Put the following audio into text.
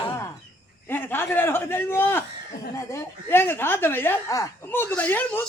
எங்க தாத்தா வேற தெரியுமோ? என்னது? எங்க தாத்தா பையன் மூக்கு பையன் மூக்கு.